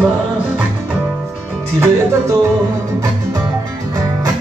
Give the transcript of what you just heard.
תראה את הטוב.